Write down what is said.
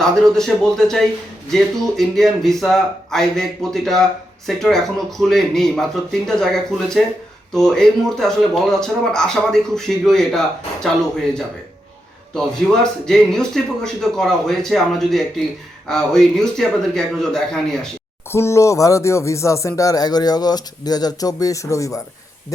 তাদের উদ্দেশ্যে বলতে চাই, যেহেতু ইন্ডিয়ান ভিসা আইভেক প্রতিটা সেক্টর এখনো খুলেনি, মাত্র 3টা জায়গা খুলেছে, তো এই মুহূর্তে আসলে বলা যাচ্ছে না, বাট আশাবাদী খুব শীঘ্রই এটা চালু হয়ে যাবে। তো ভিউয়ার্স, যে নিউজটি প্রকাশিত করা হয়েছে, আমরা যদি একটি ওই নিউজটি আপনাদেরকে এক নজর দেখা নিয়ে আসি। খুলল ভারতীয় visa centre 11 August 2024 রবিবার।